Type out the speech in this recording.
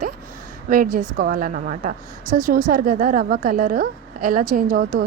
వేడి చేసుకోవాలన్నమాట. సో చూసారు కదా రవ్వ కలర్ ఎలా చేంజ్ అవుతూ.